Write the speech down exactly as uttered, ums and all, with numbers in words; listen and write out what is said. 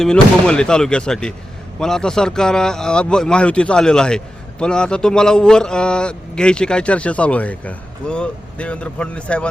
तुम्ही नको म्हणले तालुक्यासाठी, पण आता सरकार अ, ब- महायुतीचं आलेलं आहे, पण आता तुम्हाला वर अ, घ्यायची काय चर्चा चालू आहे का? तो देवेंद्र फडणवीस साहेबांचा.